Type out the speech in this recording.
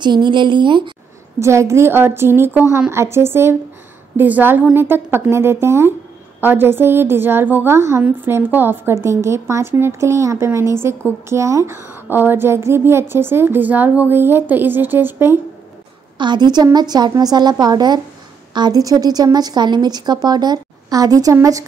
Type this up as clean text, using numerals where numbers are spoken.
चीनी ले ली है। जैगरी और चीनी को हम अच्छे से डिज़ोल्व होने तक पकने देते हैं और जैसे ये डिज़ोल्व होगा हम फ्लेम को ऑफ कर देंगे। 5 मिनट के लिए यहाँ पे मैंने इसे कुक किया है और जैगरी भी अच्छे से डिज़ोल्व हो गई है। तो इस स्टेज पे आधी चम्मच चाट मसाला पाउडर, आधी छोटी चम्मच काली मिर्च का पाउडर, आधी चम्मच।